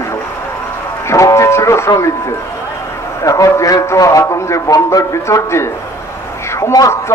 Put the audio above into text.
শক্তি ছিল শ্রমিকদের। এখন যেহেতু আদমজী বন্দর ভিতর দিয়ে সমস্ত।